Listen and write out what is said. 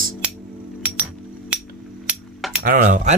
I don't know. I